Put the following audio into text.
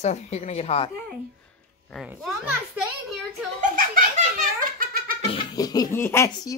So you're gonna get hot. Okay. All right. Well, I'm not staying here till she gets here. Yes, you.